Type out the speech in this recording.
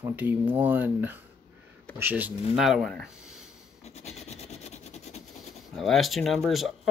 21, which is not a winner. My last two numbers